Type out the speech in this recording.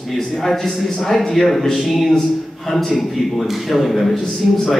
To me is just this idea of machines hunting people and killing them. It just seems like.